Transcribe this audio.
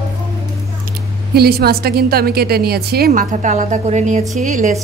ইলিশ মাছটা কিন্তু আমি কেটে নিয়েছি, মাথাটা আলাদা করে নিয়েছি, লেজ।